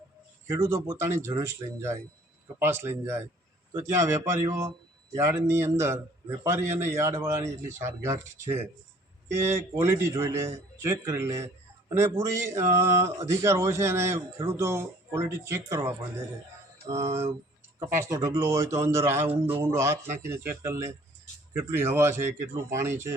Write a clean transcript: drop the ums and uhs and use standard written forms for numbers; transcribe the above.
ખેડૂતો પોતાની જણસ લઈને જાય, કપાસ લઈને જાય, તો ત્યાં વેપારીઓ યાર્ડની અંદર વેપારી અને યાર્ડવાળાની એટલી સાંઠગાંઠ છે કે ક્વોલિટી જોઈ લે, ચેક કરી લે અને પૂરી અધિકાર હોય છે અને ખેડૂતો ક્વોલિટી ચેક કરવા પણ દે છે. કપાસનો ઢગલો હોય તો અંદર આ ઊંડો ઊંડો હાથ નાખીને ચેક કરી લે, કેટલી હવા છે, કેટલું પાણી છે.